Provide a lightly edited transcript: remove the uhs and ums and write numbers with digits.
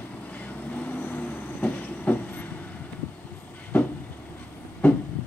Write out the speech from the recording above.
(no speech)